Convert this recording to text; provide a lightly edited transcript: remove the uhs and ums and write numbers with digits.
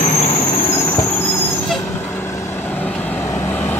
(no speech)